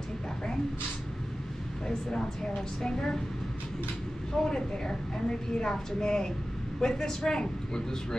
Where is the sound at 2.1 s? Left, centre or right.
Centre.